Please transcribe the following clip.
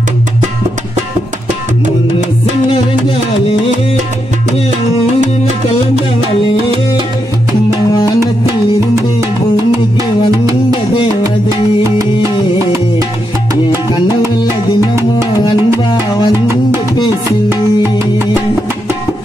மனசு நிறைஞ்சவளே, என் உயிரில கலந்தவளே, அந்த வானத்தில் இருந்து பூமிக்கு வந்த தேவதை, என் கனவுல தினமும் அன்பா வந்து பேசுவே.